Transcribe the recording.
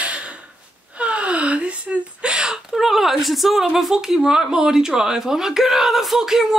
Oh, this is, I'm not like this at all. I'm a fucking right Mardy driver. I'm like, get out of the fucking